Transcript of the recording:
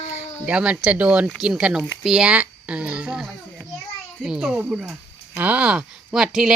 เดี๋ยวมันจะโดนกินขนมเปี๊ยะ 10 โตพุ่นน่ะ อ๋อ งวดที่